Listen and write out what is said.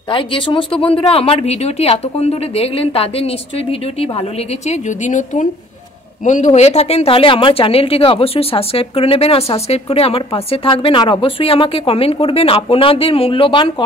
তাই যে সমস্ত বন্ধুরা আমার ভিডিওটি এতক্ষণ ধরে দেখলেন তাদের নিশ্চয়ই ভিডিওটি ভালো লেগেছে। যদি নতুন বন্ধু হয়ে থাকেন তাহলে আমার চ্যানেলটিকে অবশ্যই সাবস্ক্রাইব করে নেবেন, আর সাবস্ক্রাইব করে আমার পাশে থাকবেন। আর অবশ্যই আমাকে কমেন্ট করবেন, আপনাদের মূল্যবান।